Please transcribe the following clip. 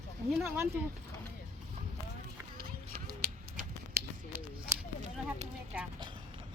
You not want to. You don't have to wait.